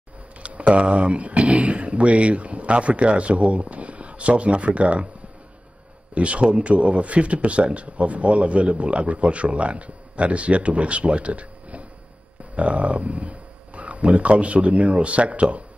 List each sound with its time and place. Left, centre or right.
0.4 s speech: right
6.1 s speech: right